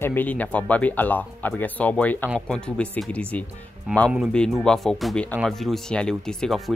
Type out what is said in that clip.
Email nafaba bɛ a la, a bɛ kɛ sababu ye an ka compte bɛ sécuriser. Maa minnu bɛ yen n'u b'a fɔ k'u bɛ an ka vidéo signaler, u tɛ se ka foyi.